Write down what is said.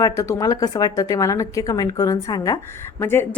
वाटतं, तुम्हाला कसं वाटतं ते मला नक्की कमेंट करून सांगा. म्हणजे.